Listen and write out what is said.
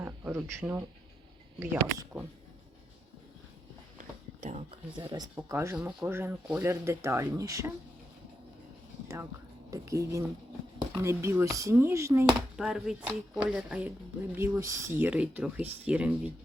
Ручну в'язку. Так, зараз покажемо кожен колір детальніше. Так, такий він не білосніжний, перший цей колір, а якби біло-сірий, трохи сірим.